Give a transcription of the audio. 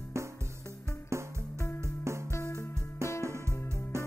(no speech)